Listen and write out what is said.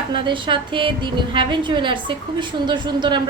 আপনাদের সাথে দি new haven জুয়েলার্সে খুবই সুন্দর সুন্দর আমরা।